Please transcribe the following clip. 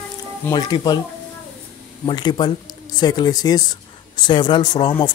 Multiple sclerosis, several form of.